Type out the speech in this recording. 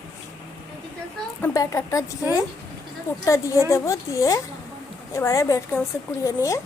ব্যাটারটা দিয়ে পুরটা দিয়ে দেব, দিয়ে এবারে ব্রেড ক্রামসে কুড়িয়ে নিয়ে।